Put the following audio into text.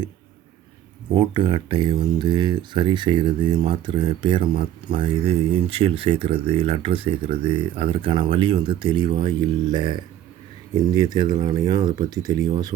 ஓட்டு அட்டையை வந்து சரி செய்கிறது, மாற்றுற பேரை இது இனிஷியல் சேர்க்குறது, இல்லை அட்ரஸ் சேர்க்குறது, அதற்கான வழி வந்து தெளிவாக இல்லை. இந்திய தேர்தல் ஆணையம் அதை பற்றி தெளிவாக.